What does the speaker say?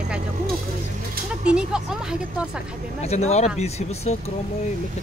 Kaijak kunu kwrwi. Hwnkhe tini khe omo hai khe torture khai phaimani. Acha, nwng oro bisi bwswk romwi mwkhwtwng.